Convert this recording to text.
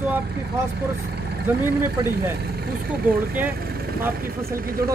जो आपकी फास्फोरस ज़मीन में पड़ी है उसको घोल के आपकी फसल की जड़ों।